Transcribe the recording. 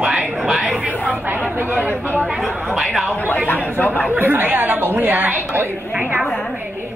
Bảy, bảy. Bảy đâu? Bảy đau bụng ở nhà.